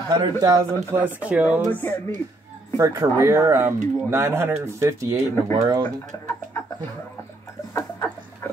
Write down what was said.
100,000 plus kills for career. I'm 958 in the world.